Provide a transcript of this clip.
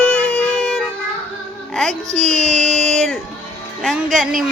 Agshil. Langga ni.